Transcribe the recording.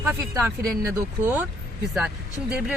Hafiften frenine dokun. Güzel. Şimdi debriyaj.